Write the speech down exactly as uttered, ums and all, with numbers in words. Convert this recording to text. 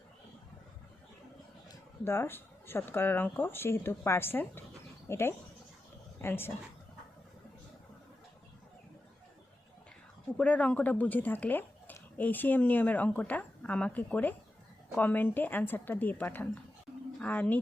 দশ শতকরার অঙ্ক, সেহেতু পার্সেন্ট, এটাই অ্যান্সার। উপরের অঙ্কটা বুঝে থাকলে এই সিএম নিয়মের অঙ্কটা আমাকে করে কমেন্টে অ্যান্সারটা দিয়ে পাঠান। আর।